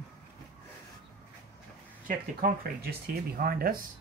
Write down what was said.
Check the concrete just here behind us.